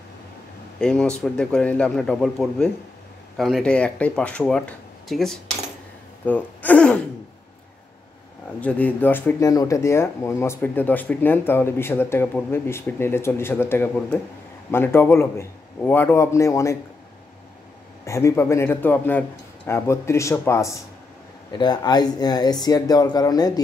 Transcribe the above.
এই মসফেট দিয়ে করে নিলে আপনার ডবল পড়বে, কারণ এটা একটাই 500 ওয়াট, ঠিক আছে। তো যদি 10 ফিট নেন ওটা দিয়ে, ওই মসফেট দিয়ে 10 ফিট নেন তাহলে 20,000 টাকা পড়বে, 20 ফিট নিলে 40,000 টাকা পড়বে, মানে ডবল হবে। ওয়াটও আপনি অনেক হেভি পাবেন। এটা তো আপনার 3205, এটা SCR দেওয়ার কারণে।